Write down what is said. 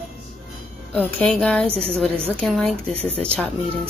Okay guys, this is what it's looking like. This is the chopped meat and